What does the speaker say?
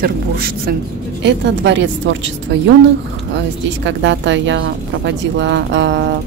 Петербуржцы. Это дворец творчества юных. Здесь когда-то я проводила